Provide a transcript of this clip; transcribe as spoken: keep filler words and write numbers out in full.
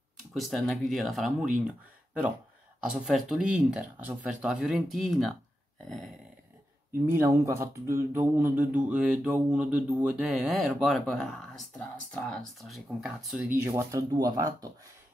Questa è una critica da fare a Mourinho, però ha sofferto l'Inter, ha sofferto la Fiorentina, eh, il Milan comunque ha fatto due a uno, due a due, due a uno, due a due, due, eh, poi, poi ah, stra, stra, stra, come cazzo si dice, quattro a due ha fatto.